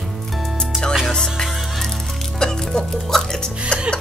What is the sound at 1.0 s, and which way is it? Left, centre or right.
Music, centre.